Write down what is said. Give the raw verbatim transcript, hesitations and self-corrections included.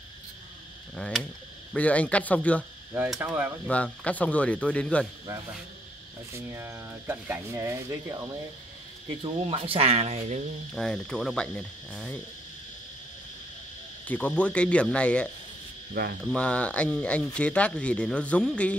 Đấy. Bây giờ anh cắt xong chưa? Rồi xong rồi bác. Vâng, cắt xong rồi để tôi đến gần. Vâng vâng. Bác xin uh, cận cảnh này giới thiệu với cái chú mãng xà này đấy. Đây là chỗ nó bệnh này này. Đấy. Chỉ có mỗi cái điểm này ấy. Vâng. Mà anh anh chế tác gì để nó giống cái.